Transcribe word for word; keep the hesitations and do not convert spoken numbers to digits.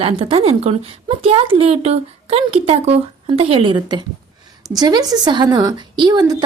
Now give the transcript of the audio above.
ಅಂತ ತಾನೇ ಅನ್ಕೊಂಡು, ಮತ್ತೆ ಯಾಕೆ ಲೇಟು, ಕಣ್ ಕಿತ್ತಾಕು ಅಂತ ಹೇಳಿರುತ್ತೆ. ಜವೆಲ್ಸ್ ಸಹನು ಈ ಒಂದು.